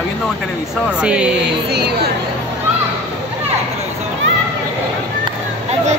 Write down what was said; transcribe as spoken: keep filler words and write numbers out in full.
Viendo un televisor, ¿vale? Sí. Sí, vale.